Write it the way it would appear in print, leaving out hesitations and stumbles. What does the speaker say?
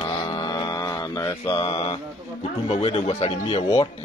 Naweza kutuma uende uwasalimie wote.